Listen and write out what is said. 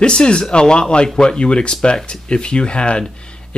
This is a lot like what you would expect if you had a